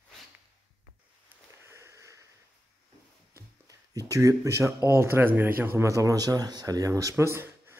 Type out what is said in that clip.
276 razmer ekan, hurmatli obunachilar, sal yanglishmiz.